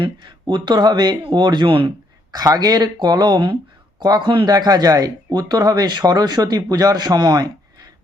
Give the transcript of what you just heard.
উত্তর হবে অর্জুন। খাগের কলম কখন দেখা যায়? উত্তর হবে সরস্বতী পূজার সময়।